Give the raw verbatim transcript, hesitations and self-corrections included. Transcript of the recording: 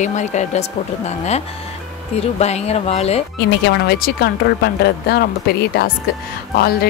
மாதிரி colour dress போட்டிருந்தாங்க. திரு பயங்கர வாள். இன்றைக்கி அவனை வச்சு கண்ட்ரோல் பண்ணுறது தான் ரொம்ப பெரிய டாஸ்க்கு. ஆல்ரெடி.